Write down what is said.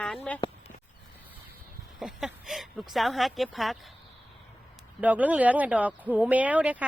านไหม ลูกสาวหาเก็บผัก ดอกเหลืองๆอะดอกหูแมวเด้อค่ะ